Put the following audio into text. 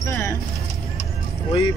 वही।